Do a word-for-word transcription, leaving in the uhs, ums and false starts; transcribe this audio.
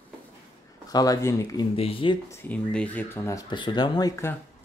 Холодильник Индезит. Индезит у нас посудомойка.